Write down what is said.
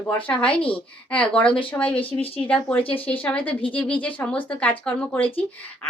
বর্ষা হয়নি, হ্যাঁ, গরমের সময় বেশি বৃষ্টিটা পড়েছে, সেই সময় তো ভিজে ভিজে সমস্ত কাজকর্ম করেছি।